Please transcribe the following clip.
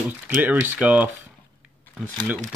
Little glittery scarf and some little